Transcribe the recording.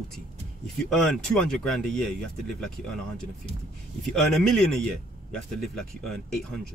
If you earn 200 grand a year, you have to live like you earn 150. If you earn a million a year, you have to live like you earn 800.